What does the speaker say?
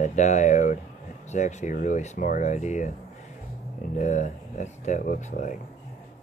Diode. It's actually a really smart idea, and that's what that looks like.